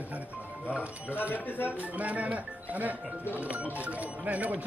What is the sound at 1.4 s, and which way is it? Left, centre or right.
Speech, left.